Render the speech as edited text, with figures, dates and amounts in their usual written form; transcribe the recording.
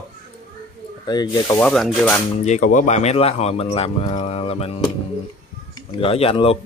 Cái dây cầu bóp là anh kêu làm dây cầu bóp 3 mét, lát hồi mình làm là mình gửi cho anh luôn.